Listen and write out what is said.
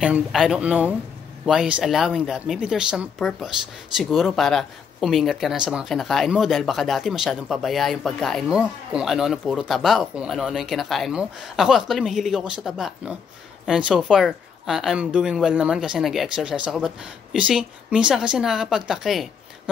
And I don't know why He's allowing that. Maybe there's some purpose. Siguro para umingat ka na sa mga kinakain mo dahil baka dati masyadong pabaya yung pagkain mo, kung ano-ano puro taba o kung ano-ano yung kinakain mo. Ako actually mahilig ako sa taba, no? And so far, I'm doing well naman kasi nag-exercise ako. But you see, minsan kasi nakakapagtaka eh.